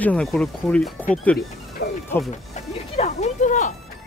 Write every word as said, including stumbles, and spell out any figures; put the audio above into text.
じゃない、これ氷凍ってる。多分。雪だ、本当だ。